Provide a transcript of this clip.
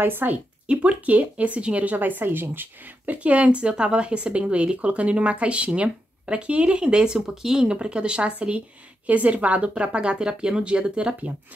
Vai sair. E por que esse dinheiro já vai sair, gente? Porque antes eu tava recebendo ele, colocando ele numa caixinha, para que ele rendesse um pouquinho, para que eu deixasse ali reservado para pagar a terapia no dia da terapia.